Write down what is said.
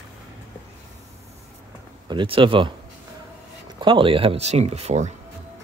But it's of a quality I haven't seen before.